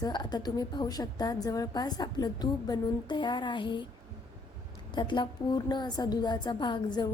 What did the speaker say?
आता तुम्ही पाहू शकता जवळपास आपलं तूप बनवून तयार आहे. त्यातला पूर्ण असा दुधाचा भाग जळून.